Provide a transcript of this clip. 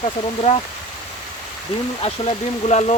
আছে বন্ধুরা, ডিম আসলে ডিমগুলা।